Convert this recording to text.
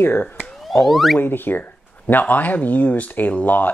Here all the way to here. Now, I have used a lot